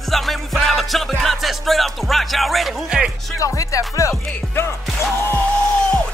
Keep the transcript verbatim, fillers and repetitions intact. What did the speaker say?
This out, man. We finna have a jumping contest straight off the rocks. Y'all ready? Who? Hey, she gonna hit that flip. Yeah, done. Oh,